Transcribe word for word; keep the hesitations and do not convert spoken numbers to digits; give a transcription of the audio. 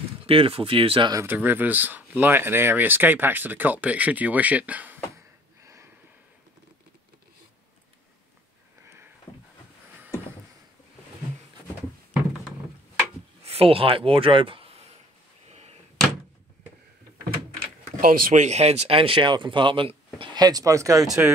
Beautiful views out over the rivers, light and airy, escape hatch to the cockpit should you wish it. Full height wardrobe, ensuite heads and shower compartment. Heads both go to